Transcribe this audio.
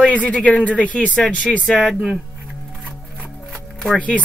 Easy to get into the he said, she said, or he